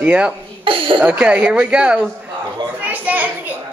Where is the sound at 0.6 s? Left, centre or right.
Right.